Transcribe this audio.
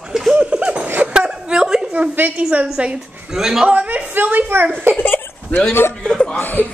I'm filming for 57 seconds. Really, Mom? Oh, I've been filming for a minute. Really, Mom? You're going to pop me?